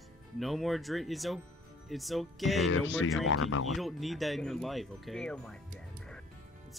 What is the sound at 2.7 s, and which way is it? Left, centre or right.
Speech, left.